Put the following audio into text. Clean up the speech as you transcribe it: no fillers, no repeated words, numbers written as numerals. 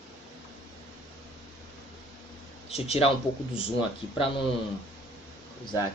Deixa eu tirar um pouco do zoom aqui para não usar.